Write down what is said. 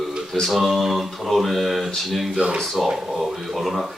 대선 토론회 진행자로서 우리 언론학회.